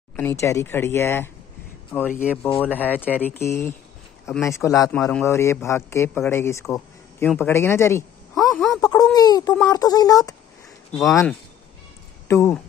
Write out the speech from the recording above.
अपनी चेरी खड़ी है और ये बॉल है चेरी की। अब मैं इसको लात मारूंगा और ये भाग के पकड़ेगी इसको। क्यों पकड़ेगी ना चेरी? हाँ हाँ पकड़ूंगी, तू मार तो सही लात। 1 2।